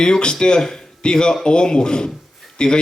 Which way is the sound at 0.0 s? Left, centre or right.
Left.